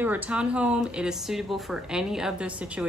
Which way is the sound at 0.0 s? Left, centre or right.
Centre.